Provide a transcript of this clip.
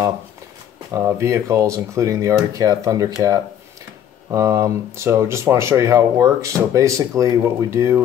vehicles, including the Arctic Cat, Thundercat. So just want to show you how it works. So basically what we do